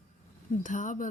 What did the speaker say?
ಧಾಬ.